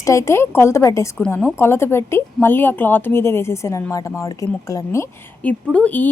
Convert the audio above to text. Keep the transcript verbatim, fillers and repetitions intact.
అయితే కొలత పెట్టేసుకున్నాను. కొలత పెట్టి మళ్ళీ ఆ క్లాత్ మీదే వేసేసాను అనమాట మామిడికాయ ముక్కలన్నీ. ఇప్పుడు ఈ.